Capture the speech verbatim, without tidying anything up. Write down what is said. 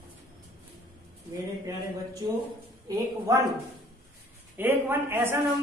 मेरे प्यारे बच्चों, एक वन, एक वन ऐसा नंबर।